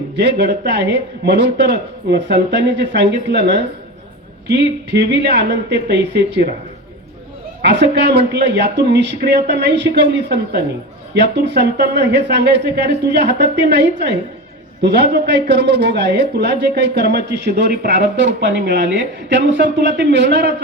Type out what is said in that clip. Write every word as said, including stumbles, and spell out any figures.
जे घडतं आहे. म्हणून तर संतांनी जे सांगितलं ना की ठेविले अनंते तैसे चिरा, असं का म्हटलं? यातून निष्क्रियता नाही शिकवली संतांनी. यातून संतांना हे सांगायचं की अरे, तुझ्या हातात ते नाहीच आहे. तुझा जो काही कर्मभोग आहे, तुला जे काही कर्माची शिदोरी प्रारब्ध रूपाने मिळाली आहे, त्यानुसार तुला ते मिळणारच.